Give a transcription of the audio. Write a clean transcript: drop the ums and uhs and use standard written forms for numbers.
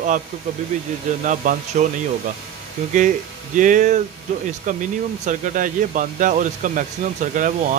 आपको कभी भी जो ना बंद शो नहीं होगा, क्योंकि ये जो इसका मिनिमम सर्किट है ये बंद है और इसका मैक्सिमम सर्किट है वो।